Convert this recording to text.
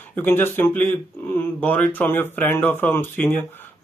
You can just simply borrow it from your friend or from senior.